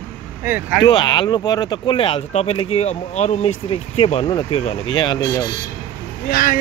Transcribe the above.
ए। त्यो हाल्नु पर्यो त कसले हाल्छ? तपाईँले कि अरू मिस्त्री के भन्नु न त्यो भनेको यहाँ हाल्नु, यहाँ आउनु। यहाँ।